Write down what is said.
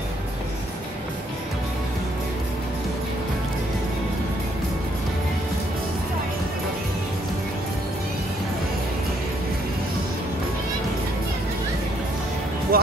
Well,